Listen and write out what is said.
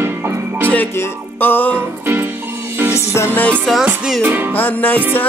Check it, oh. This is a nice and still, a nice and